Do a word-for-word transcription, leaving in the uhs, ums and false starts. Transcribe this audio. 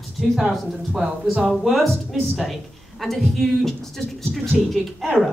two thousand twelve was our worst mistake and a huge st- strategic error.